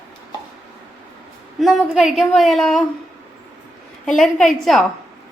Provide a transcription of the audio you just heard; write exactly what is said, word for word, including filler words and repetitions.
നമുക്ക് കഴിക്കാൻ പോയാലോ? എല്ലാവരും കഴിച്ചോ?